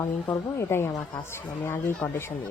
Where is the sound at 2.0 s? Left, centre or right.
Centre.